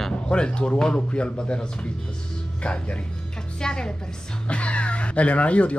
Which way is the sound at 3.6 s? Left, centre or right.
Left.